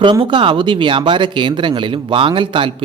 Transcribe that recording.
പ്രമുഖ അവധി വ്യാപാര കേന്ദ്രങ്ങളിലും വാങ്ങൽ.